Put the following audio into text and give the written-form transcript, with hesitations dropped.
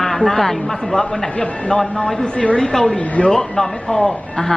คู่กัน หน้าเด้งมากสมมติว่าวันไหนที่แบบนอนน้อยดูซีรีส์เกาหลีเยอะนอนไม่พอ อ่าฮะ